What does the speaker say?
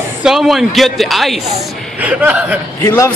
Someone get the ice. He loves.